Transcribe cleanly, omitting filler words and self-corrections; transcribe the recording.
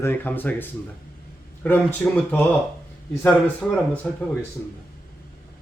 대단히 감사하겠습니다. 그럼 지금부터 이 사람의 생활 한번 살펴보겠습니다.